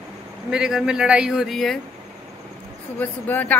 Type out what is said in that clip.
मेरे घर में लड़ाई हो रही है सुबह सुबह।